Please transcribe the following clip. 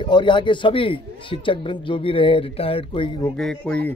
और यहाँ के सभी शिक्षक वृंद जो भी रहे, रिटायर्ड कोई हो गए, कोई।